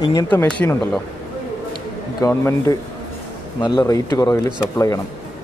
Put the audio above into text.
ഇങ്ങനത്തെ മെഷീൻ ഉണ്ടല്ലോ, ഗവൺമെൻറ് നല്ല റേറ്റ് കുറവിൽ സപ്ലൈ ചെയ്യണം.